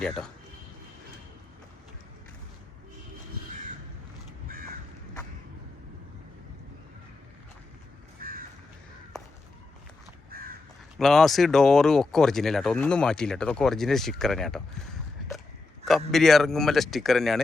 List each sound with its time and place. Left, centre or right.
0.0 s speech: centre
4.4 s crow: right
8.2 s crow: right
10.3 s crow: right
10.9 s speech: centre
15.9 s speech: centre